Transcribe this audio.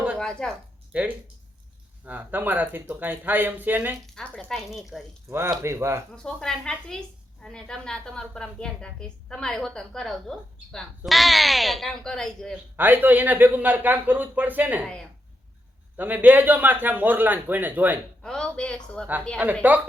હા, જાઓ. રેડી? હા, તમારાથી તો કાંઈ થાય એમ છે નહીં. આપણે કાંઈ નહીં કરી. વાહ ભાઈ વાહ. હું છોકરાને હાચવીશ અને તમને આ તમારા ઉપર આમ ધ્યાન રાખીશ. તમારે હોતન કરાવજો કામ. શું? કામ કરાવજો એમ. હા, એ તો એના ભેગું મારે કામ કરવું જ પડશે ને. હા, એમ. તમે બેજો માથે મોરલાન કોઈને જોઈને. હો, બેસું આપણે. હા, અને ટક.